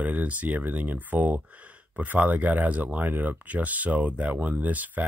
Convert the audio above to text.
I didn't see everything in full. But Father God has it lined up just so that when this